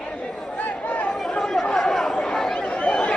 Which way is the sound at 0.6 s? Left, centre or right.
Left.